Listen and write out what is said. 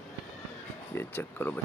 ये चेक करो।